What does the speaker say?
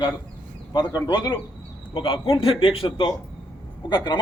కాదు, 11 రోజులు ఒక అకుంఠ దీక్షతో ఒక క్రమ.